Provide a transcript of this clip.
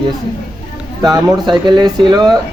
গেছে। তা মোটর সাইকেলে ছিল।